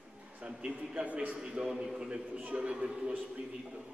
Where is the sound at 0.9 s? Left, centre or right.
Right.